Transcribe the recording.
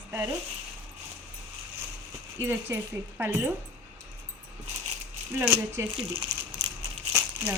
ఇస్తారు. ఇది వచ్చేసి పళ్ళు, బ్లౌజ్ వచ్చేసి ఇది. ఇలా.